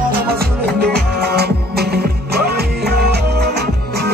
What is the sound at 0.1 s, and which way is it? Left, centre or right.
Music, right.